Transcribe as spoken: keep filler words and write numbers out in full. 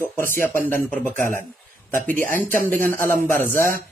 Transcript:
Persiapan dan perbekalan. Tapi diancam dengan alam barzah.